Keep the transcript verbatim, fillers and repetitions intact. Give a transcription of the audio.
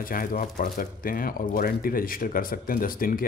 चाहें तो आप पढ़ सकते हैं और वारंटी रजिस्टर कर सकते हैं दस दिन के।